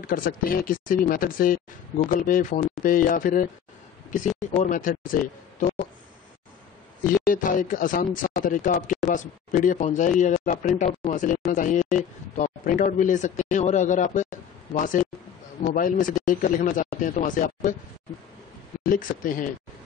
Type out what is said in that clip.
कर सकते हैं किसी भी मेथड से, गूगल पे, फ़ोन पे या फिर किसी और मेथड से। तो ये था एक आसान सा तरीका, आपके पास पीडीएफ पहुंच जाएगी। अगर आप प्रिंट आउट वहाँ से लेना चाहेंगे तो आप प्रिंट आउट भी ले सकते हैं, और अगर आप वहाँ से मोबाइल में से देख कर लिखना चाहते हैं तो वहाँ से आप लिख सकते हैं।